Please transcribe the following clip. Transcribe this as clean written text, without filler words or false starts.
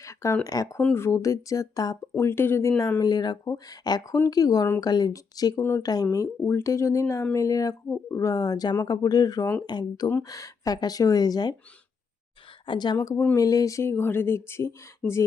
কারণ এখন রোদের যা তাপ, উল্টে যদি না মেলে রাখো, এখন কি গরমকালে যে কোনো টাইমেই উল্টে যদি না মেলে রাখো, জামা কাপড়ের রঙ একদম ফ্যাকাশে হয়ে যায়। আর জামা কাপড় মেলে এসেই ঘরে দেখছি যে।